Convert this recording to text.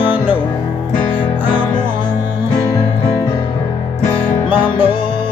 I know I'm one. My mother.